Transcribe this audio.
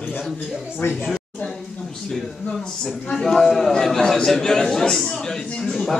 Oui, C'est pas. C'est pas.